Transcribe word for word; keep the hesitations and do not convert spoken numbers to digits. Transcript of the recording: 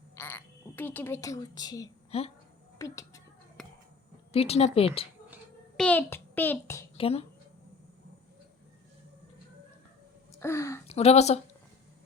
পিঠে ব্যথা করছে। হ্যাঁ? পিঠ। পিঠ না পেট? পেট, পেট। কেন? উঠে বসো।